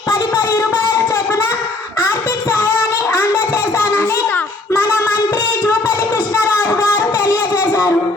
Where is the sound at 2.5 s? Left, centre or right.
Left.